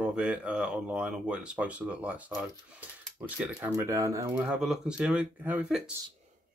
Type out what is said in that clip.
Of it online on what it's supposed to look like. So we'll just get the camera down and we'll have a look and see how it fits.